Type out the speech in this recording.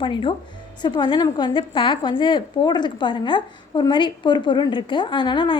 பண்ணிவிடும். ஸோ இப்போ வந்து நமக்கு வந்து பேக் வந்து போடுறதுக்கு பாருங்கள், ஒரு மாதிரி பொறு பொறுன்னு இருக்குது. அதனால் நான்